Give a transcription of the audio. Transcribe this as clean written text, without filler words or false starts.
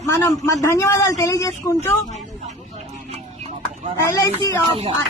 మనం మా ధన్యవాదాలు తెలియజేసుకుంటూ LIC.